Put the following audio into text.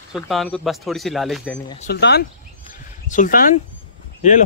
सुल्तान को बस थोड़ी सी लालच देनी है। सुल्तान, सुल्तान ये लो।